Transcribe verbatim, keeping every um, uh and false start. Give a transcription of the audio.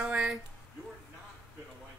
Away. You're not gonna like.